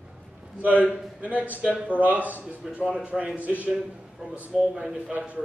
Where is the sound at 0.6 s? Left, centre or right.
Right.